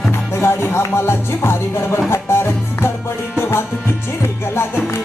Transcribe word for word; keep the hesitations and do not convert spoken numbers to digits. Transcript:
गाडी हमालाची भारी गडबड खटार, धडपडीत वाहतुकीची रीग लागती.